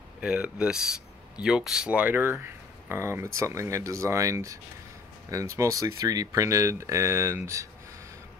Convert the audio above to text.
This yoke slider, it's something I designed, and it's mostly 3D printed, and